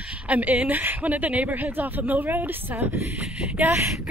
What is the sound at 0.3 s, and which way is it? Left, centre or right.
A woman's voice, right.